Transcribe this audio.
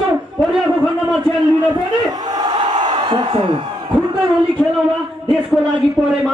परिवारको खण्डमा ज्यान लिन पनि सक्छौँ। खुनकै होली खेलाउला देशको लागि परेमा।